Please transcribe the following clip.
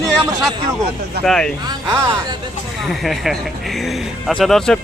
আমার স্বাদ কিরকম। তাই? হ্যাঁ। আচ্ছা দর্শক।